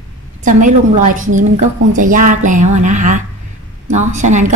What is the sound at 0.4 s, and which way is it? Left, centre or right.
A woman's voice, right.